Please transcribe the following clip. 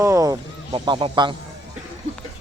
ปังปังปังปัง